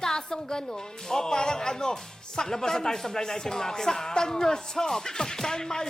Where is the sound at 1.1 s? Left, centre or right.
Centre.